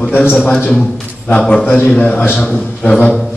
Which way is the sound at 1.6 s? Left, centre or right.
Left.